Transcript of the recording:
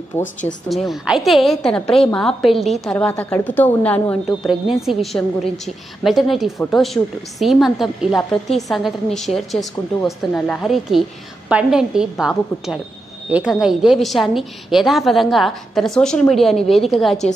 Post చేస్తూనే ఉంది. అయితే తన ప్రేమ, పెళ్లి తర్వాత కడుపుతో ఉన్నాను అంటూ ప్రెగ్నెన్సీ విషయం గురించి, మెటర్నిటీ ఫోటోషూట్, సీమంతం ఇలా ప్రతి సంఘటనని షేర్ చేసుకుంటూ వస్తున్న లహరికి పండంటి బాబు పుట్టాడు. ఏకంగా ఇదే విషయాన్ని యథాపథంగా తన సోషల్ మీడియాని వేదికగా